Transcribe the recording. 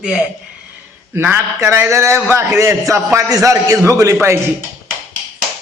ते नात करायचं नाही, भाकरी चपाती सारखीच भुगली पाहिजे.